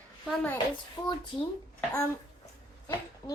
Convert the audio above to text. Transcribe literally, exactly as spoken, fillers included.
Mama, it's fourteen. Um,